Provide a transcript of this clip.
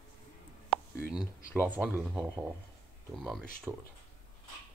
In Schlafwandeln, hoho, du mach mich tot.